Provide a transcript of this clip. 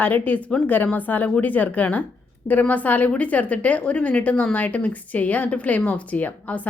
1/2 teaspoon garam masala കൂടി ചേർക്കുകയാണ്. ഗരം മസാല കൂടി ചേർത്തിട്ട് 1 മിനിറ്റ് നന്നായിട്ട് മിക്സ് ചെയ്യുക. എന്നിട്ട് ഫ്ലെയിം ഓഫ് ചെയ്യാം. അവസാനം.